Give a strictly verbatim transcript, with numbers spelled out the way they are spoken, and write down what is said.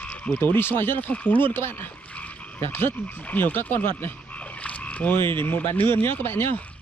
Buổi tối đi soi rất là phong phú luôn các bạn ạ. Gặp rất nhiều các con vật này. Ôi, một bạn lươn nhá các bạn nhá.